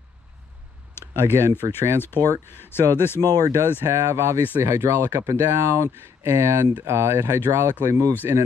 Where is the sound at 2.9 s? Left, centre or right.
Left.